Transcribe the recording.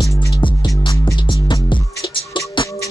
(no speech)